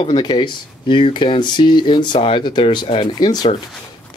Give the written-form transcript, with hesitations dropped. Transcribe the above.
Open the case, you can see inside that there's an insert.